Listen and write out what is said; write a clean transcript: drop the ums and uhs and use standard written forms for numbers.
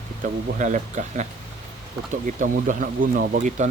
Kito bubuh dale bekah lah. Untuk kito mudoh nok guno, bo kito.